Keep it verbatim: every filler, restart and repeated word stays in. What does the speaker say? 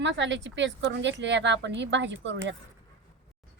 मसाल्याची पेस्ट करून घेतलेली, आता आपण ही भाजी करूयात.